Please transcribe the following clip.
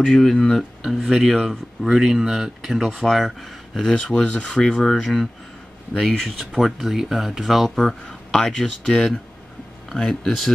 You in the video of rooting the Kindle Fire that this was the free version, that you should support the developer. I just did. This